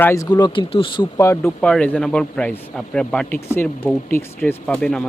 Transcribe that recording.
প্রাইসগুলো কিন্তু super duper reasonable price. আপনারা বাটিক্সের বৌটিক্স ড্রেস পাবেন।